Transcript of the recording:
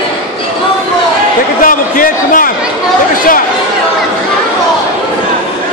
Take a double, kid. Come on. Take a shot.